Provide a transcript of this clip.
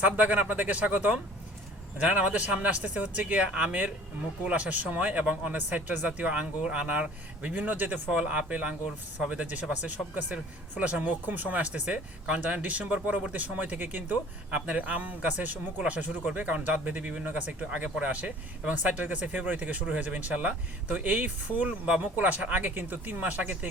ছাদ বাগান আপনাদেরকে স্বাগতম। জানেন আমাদের সামনে আসতেছে হচ্ছে গিয়ে আমের মুকুল আসার সময় এবং অনেক সাইট্রাস জাতীয় আঙ্গুর, আনার, বিভিন্ন জাতীয় ফল, আপেল, আঙ্গুর, সবেদা যেসব আছে সব গাছের ফুল আসার মোক্ষম সময় আসতেছে। কারণ জানেন ডিসেম্বর পরবর্তী সময় থেকে কিন্তু আপনার আম গাছের মুকুল আসা শুরু করবে, কারণ জাত ভেদে বিভিন্ন গাছে একটু আগে পরে আসে এবং সাইট্রাস গাছে ফেব্রুয়ারি থেকে শুরু হয়ে যাবে ইনশাল্লাহ। তো এই ফুল বা মুকুল আসার আগে কিন্তু 3 মাস আগে থেকে।